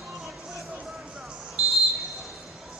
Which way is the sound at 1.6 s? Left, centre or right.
Centre.